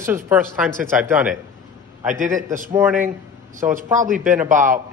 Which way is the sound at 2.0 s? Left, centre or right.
Right.